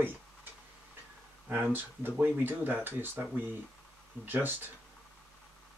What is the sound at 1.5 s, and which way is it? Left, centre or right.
Speech, right.